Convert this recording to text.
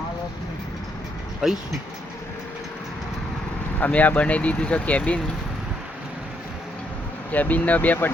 અમે આ બનાવી દીધું છે કેબિન. કેબિનના બે.